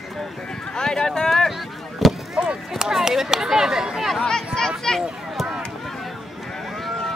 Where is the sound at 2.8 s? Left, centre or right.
Centre.